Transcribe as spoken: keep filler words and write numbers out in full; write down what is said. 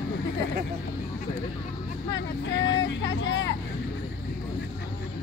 Come on, hipsters, catch it.